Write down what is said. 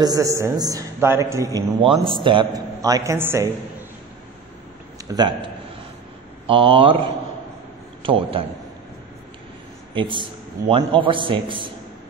Resistance directly in one step, I can say that R total, it's 1 over 6.